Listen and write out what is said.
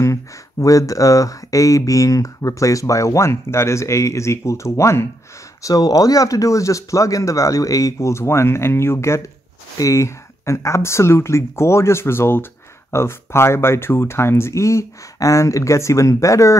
With a being replaced by a 1, that is, a is equal to 1. So all you have to do is just plug in the value a equals 1, and you get an absolutely gorgeous result of pi by 2 times e, and it gets even better.